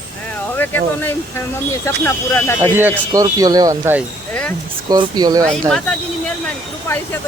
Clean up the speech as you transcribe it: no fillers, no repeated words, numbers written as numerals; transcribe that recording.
હવે કેતો નહીં મમ્મી સપના પૂરા ના હજી એક સ્કોર્પિયો લેવાનું થાય. હે? સ્કોર્પિયો લેવાનું થાય. માતાજીની મહેરબાની કૃપા છે તો.